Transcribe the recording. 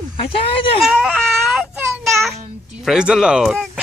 Praise the Lord.